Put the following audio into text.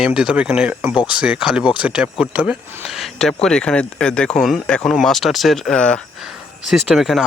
Name দিতে হবে। এখানে বক্সে, খালি বক্সে ট্যাপ করতে হবে। ট্যাপ করে এখানে দেখুন এখনও মাস্টার্সের সিস্টেম এখানে।